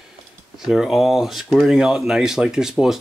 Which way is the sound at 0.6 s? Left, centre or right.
Centre.